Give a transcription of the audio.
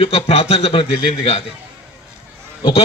యొక్క ప్రాధాన్యత మనకు తెలియంది కాదు. ఒక.